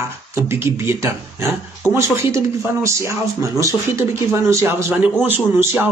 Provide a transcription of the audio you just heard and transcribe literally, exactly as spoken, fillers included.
'n bietjie beter, hè? Kom ons vergeet 'n bietjie van onsself, man. Ons vergeet 'n bietjie van onsself. Wanneer ons so in onsself.